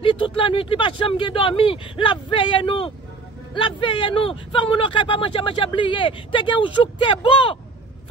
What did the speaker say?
Li tout lannwit, li pa janm gen dòmi, l ap veye nou. L ap veye nou. Fò moun Okay pa manje manje bliye. Te gen yon jou k te bon.